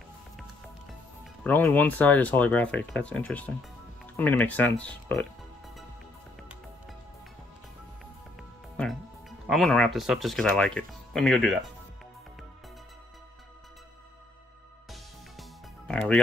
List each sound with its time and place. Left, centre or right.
0.4 s speech: centre
8.4 s music: centre
9.5 s speech: centre
15.9 s music: centre